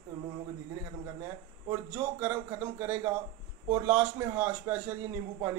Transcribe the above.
मोमो के दीदी ने ख़त्म करने हैं। और जो कर्म ख़त्म करेगा, और लास्ट में हाँ स्पेशल ये नींबू पानी।